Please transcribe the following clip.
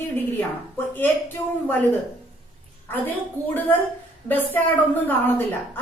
ഡിഗ്രിയാണ്. അപ്പൊ ഏറ്റവും വലുത്, അതിൽ കൂടുതൽ ബെസ്റ്റ് ആയിട്ടൊന്നും കാണത്തില്ല.